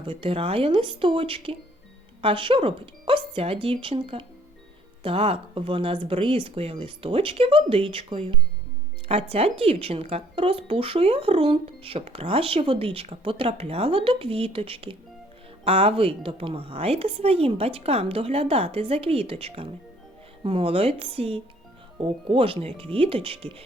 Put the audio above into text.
Витирає листочки. А що робить ось ця дівчинка? Так, вона збризкує листочки водичкою. А ця дівчинка розпушує ґрунт, щоб краще водичка потрапляла до квіточки. А ви допомагаєте своїм батькам доглядати за квіточками? Молодці! У кожної квіточки